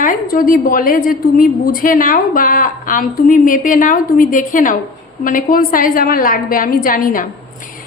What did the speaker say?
যদি বলে যে তুমি বুঝে নাও বা তুমি মেপে নাও, তুমি দেখে নাও, মানে কোন সাইজ আমার লাগবে আমি জানি না।